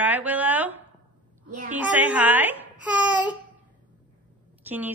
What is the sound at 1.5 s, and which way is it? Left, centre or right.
Speech, right.